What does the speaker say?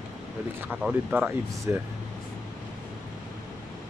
هادي كيقاطعوا لي الضرائب بزاف.